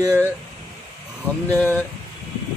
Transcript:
ये हमने।